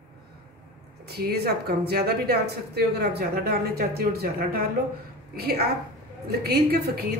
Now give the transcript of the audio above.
चीज़ आप कम ज़्यादा भी डाल सकते हो, अगर आप ज़्यादा डालना चाहते हो तो ज़्यादा डाल लो। ये आप लकीर के फ़कीर।